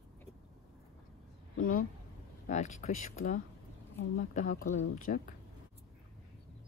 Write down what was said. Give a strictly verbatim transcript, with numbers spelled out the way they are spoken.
Bunu belki kaşıkla almak daha kolay olacak.